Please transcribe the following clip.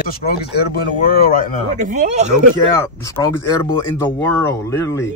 The strongest edible in the world right now. What the fuck? No cap. The strongest edible in the world, literally.